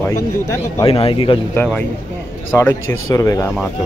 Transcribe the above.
भाई नाइकी का जूता है भाई, 650 रुपये का है मात्र।